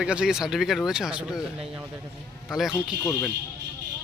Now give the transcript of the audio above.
কাছে কি সার্টিফিকেট রয়েছে হসপিটালে? নেই আমাদের কাছে। তাহলে এখন কি করবেন?